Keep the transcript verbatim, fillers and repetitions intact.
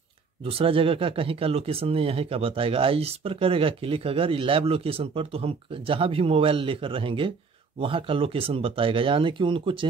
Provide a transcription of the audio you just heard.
दूसरा जगह का कहीं का लोकेशन नहीं, यहीं का बताएगा। इस पर करेगा क्लिक अगर लाइव लोकेशन पर, तो हम जहाँ भी मोबाइल लेकर रहेंगे वहाँ का लोकेशन बताएगा, यानी कि उनको चेंज।